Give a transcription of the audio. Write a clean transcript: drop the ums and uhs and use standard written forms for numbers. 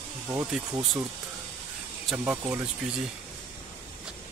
बहुत ही खूबसूरत Chamba college PG.